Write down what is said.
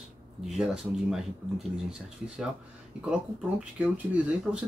De geração de imagem por inteligência artificial e coloco o prompt que eu utilizei para você.